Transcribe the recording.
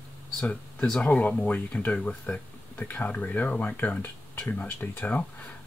So there's a whole lot more you can do with the card reader. I won't go into too much detail.